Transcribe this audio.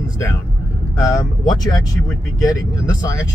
Down. What you actually would be getting, and this I actually